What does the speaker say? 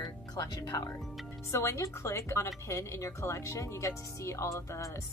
Collection power. So when you click on a pin in your collection, you get to see all of the